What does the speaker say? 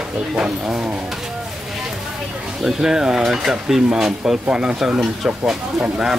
7000អូដូច្នេះចាប់ពី7000ឡើងទៅនំចុកគាត់ធម្មតា។